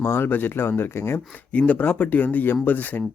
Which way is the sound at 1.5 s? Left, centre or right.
Left.